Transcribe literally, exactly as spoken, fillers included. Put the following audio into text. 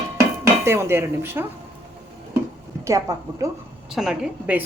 ಮತ್ತೆ ಒಂದೆರಡು ನಿಮಿಷ ಕ್ಯಾಪ್ ಹಾಕ್ಬಿಟ್ಟು ಚೆನ್ನಾಗಿ ಬೇಯಿಸ್.